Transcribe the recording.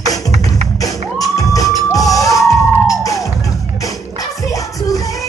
I stay up too late.